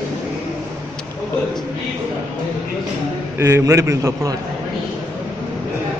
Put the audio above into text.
ஏய், முன்னாடி பண்ணிட்டு போடா.